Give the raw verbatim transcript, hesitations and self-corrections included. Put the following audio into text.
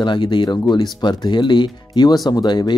ಈ ರಂಗೋಲಿ ಸ್ಪರ್ಧೆಯಲ್ಲಿ ಯುವ ಸಮುದಾಯವೇ.